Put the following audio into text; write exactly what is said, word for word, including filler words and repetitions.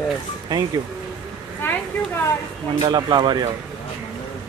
Thank you. Thank you guys. मंडळ आपला आभारी आहोत.